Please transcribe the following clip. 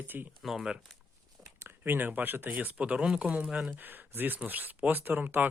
Номер. Він, як бачите, є з подарунком у мене, звісно ж, з постером також.